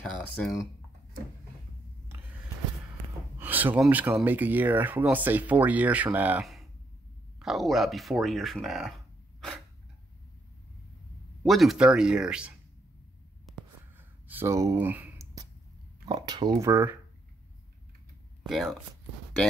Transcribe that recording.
Time soon. So I'm just gonna make a year. We're gonna say 4 years from now. How old would I be 4 years from now? We'll do 30 years. So October. Damn.